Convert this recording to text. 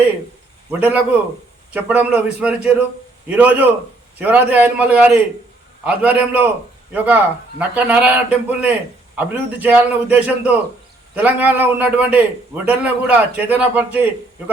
వడ్డెర్లకు చెప్పడంలో విస్మరించారు. ఈరోజు శివరాత్రి ఐలుమల్లు గారి ఆధ్వర్యంలో ఈ యొక్క నక్క నారాయణ టెంపుల్ని అభివృద్ధి చేయాలనే ఉద్దేశంతో తెలంగాణలో ఉన్నటువంటి వడ్డెర్లను కూడా చైతన్యపరిచి ఈ యొక్క